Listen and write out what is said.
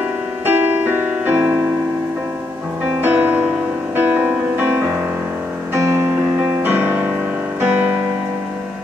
(no speech)